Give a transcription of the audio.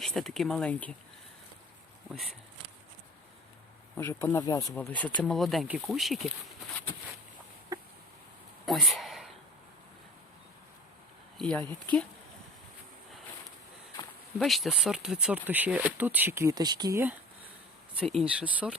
Бачите, такі маленькі. Ось. Вже понав'язувалися. Це молоденькі кущики. Ось. Ягідки. Бачите, сорт від сорту ще тут ще квіточки є. Це інший сорт.